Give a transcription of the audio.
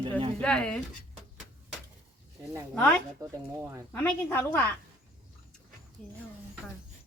ได้ เห็นนั่ง น้อย แล้วโต๊ะแตงโมฮะ มาไม่กินข้าวลูกอ่ะ กินเอาค่ะ